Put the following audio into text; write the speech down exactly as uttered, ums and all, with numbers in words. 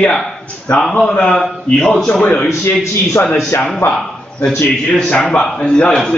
量，然后呢，以后就会有一些计算的想法，呃，解决的想法，那你要有这个。